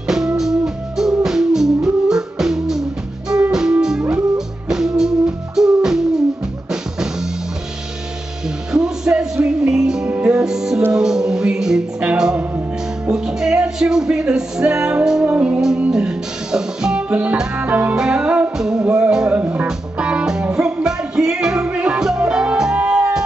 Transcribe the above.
Who says we need to slow it down? Well, can't you hear the sound of people all around the world? From right here in Florida.